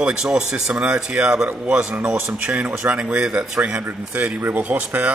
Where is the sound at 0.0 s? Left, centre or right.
Centre.